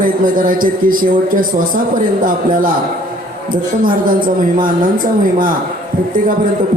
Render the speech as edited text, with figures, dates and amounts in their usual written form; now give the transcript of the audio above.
प्रयत्न करायचे की शेवटच्या श्वासापर्यंत आपल्याला दत्त महाराजांचा महिमा, अण्णांचा महिमा प्रत्येकापर्यंत.